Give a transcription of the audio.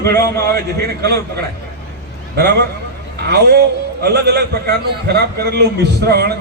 ભેળવવામાં આવે જેથી કરીને કલર પકડાય, બરાબર? આવો અલગ અલગ પ્રકારનું ખરાબ કરેલું મિશ્રણ.